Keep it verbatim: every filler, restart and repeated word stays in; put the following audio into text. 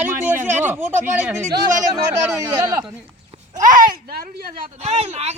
ડોશી આજે ફોટો પાડી પેલી દિવાલે ફોટાડી યાર. દારૂડિયા છે આ તો, દારૂડિયા.